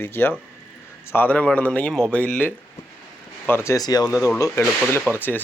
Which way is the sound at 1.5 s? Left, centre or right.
Left.